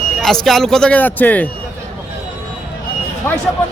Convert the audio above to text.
আজকে আলু কত যাচ্ছে?